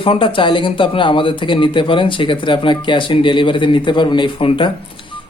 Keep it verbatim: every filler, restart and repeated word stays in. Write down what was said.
ফোনটা চাইলে কিন্তু আপনারা আমাদের থেকে নিতে পারেন, সেক্ষেত্রে আপনার ক্যাশ ইন ডেলিভারিতে নিতে পারবেন এই ফোনটা।